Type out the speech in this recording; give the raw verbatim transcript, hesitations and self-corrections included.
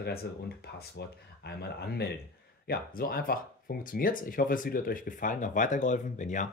Adresse und Passwort einmal anmelden. Ja, so einfach funktioniert's. Ich hoffe, das Video hat euch gefallen, noch weitergeholfen. Wenn ja,